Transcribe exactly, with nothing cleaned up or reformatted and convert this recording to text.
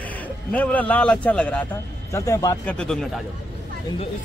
नहीं बोला लाल अच्छा लग रहा था। चलते हैं बात करते, दो मिनट आ जाओ।